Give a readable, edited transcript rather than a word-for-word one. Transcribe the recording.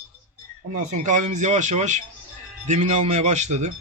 Ondan sonra kahvemiz yavaş yavaş demini almaya başladı.